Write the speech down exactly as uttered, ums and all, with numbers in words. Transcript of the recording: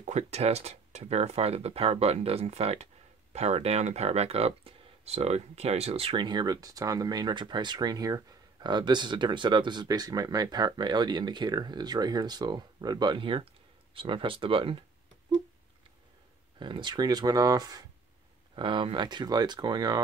Quick test to verify that the power button does in fact power it down and power back up. So you can't really see the screen here, but it's on the main RetroPie screen here. Uh, this is a different setup. This is basically my, my, power, my L E D indicator is right here, this little red button here. So I'm gonna press the button, whoop, and the screen just went off. Um, activity light's going off.